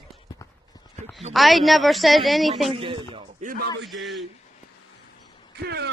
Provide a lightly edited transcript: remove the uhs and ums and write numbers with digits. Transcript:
I never said anything. Is Baba gay?